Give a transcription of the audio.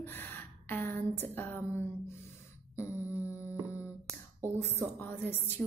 And also other students.